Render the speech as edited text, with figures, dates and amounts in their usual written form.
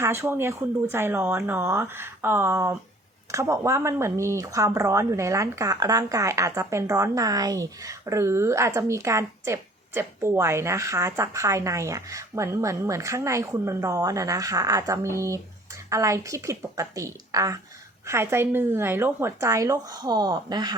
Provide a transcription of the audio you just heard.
ช่วงนี้คุณดูใจร้อนเนาะ เขาบอกว่ามันเหมือนมีความร้อนอยู่ในร่างกายอาจจะเป็นร้อนใน หรืออาจจะมีการเจ็บป่วยนะคะ จากภายในอ่ะเหมือนข้างในคุณมันร้อนอะนะคะ อาจจะมีอะไรที่ผิดปกติอะหายใจเหนื่อยโรคหัวใจโรคหอบนะคะ